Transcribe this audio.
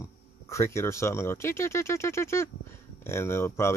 cricket or something and go, and it'll probably.